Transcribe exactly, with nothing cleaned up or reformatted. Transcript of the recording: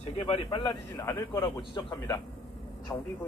재개발이 빨라지진 않을 거라고 지적합니다. 정비구역.